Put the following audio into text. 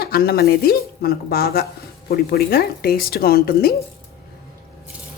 అన్నం అనేది మనకు బాగా పొడి పొడిగా టేస్ట్గా ఉంటుంది.